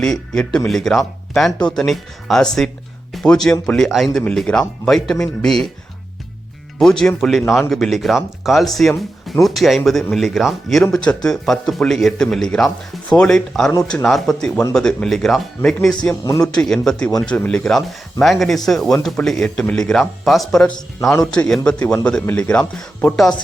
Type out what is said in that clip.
8 milligram, pantothenic acid 0.5 milligram, vitamin B 0.4 milligram, calcium 150 milligram, இரும்புச்சத்து 10.8 milligram, folate 649 milligram, magnesium 381 milligram, manganese 1.8 milligram, phosphorus 489 milligram, potassium.